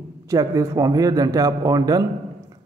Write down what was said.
Check this from here, then tap on done.